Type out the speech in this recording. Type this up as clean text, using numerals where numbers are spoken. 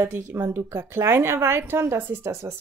Die Manduca klein erweitern, das ist das, was